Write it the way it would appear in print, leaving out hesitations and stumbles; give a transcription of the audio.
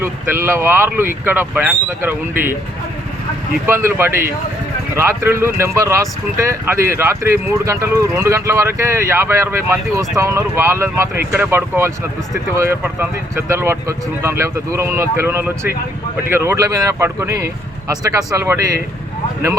తెల్లవార్లు ఇక్కడ బ్యాంకు దగ్గర ఉండి ఇబ్బందులు పడి రాత్రిళ్ళు నెంబర్ రాసుకుంటే అది రాత్రి 3 గంటలు 2 గంటల వరకే 50-60 మంది వస్తూ ఉన్నారు. వాళ్ళు మాత్రం ఇక్కడే పడుకోవాల్సిన దుస్థితి ఏర్పడుతుంది. చెద్దర్లు పట్టుకొచ్చి ఉంటారు, లేకపోతే దూరం ఉన్న వాళ్ళు తెలియని వాళ్ళు వచ్చి వాటిగా రోడ్ల మీద పడుకొని అష్టకష్టాలు పడి నెంబర్.